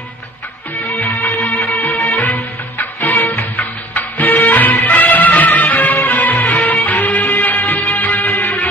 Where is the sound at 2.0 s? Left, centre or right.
Left.